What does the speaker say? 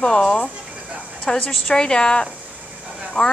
Ball. Toes are straight up.